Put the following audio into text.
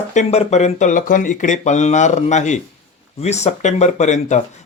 सप्टेंबरपर्यंत लखन इकडे पळणार नाही, 20 सप्टेंबरपर्यंत.